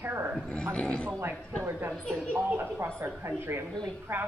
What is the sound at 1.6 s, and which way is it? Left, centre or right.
A woman's voice, right.